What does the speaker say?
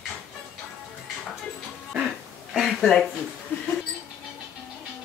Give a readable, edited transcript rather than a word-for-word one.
Like this.